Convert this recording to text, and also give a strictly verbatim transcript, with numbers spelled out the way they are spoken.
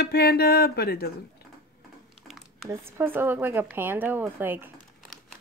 A panda, but it doesn't. This is supposed to look like a panda with like.